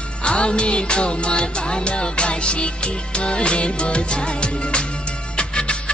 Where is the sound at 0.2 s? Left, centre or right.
Left.